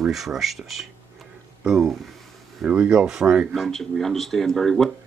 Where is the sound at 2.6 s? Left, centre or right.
Right.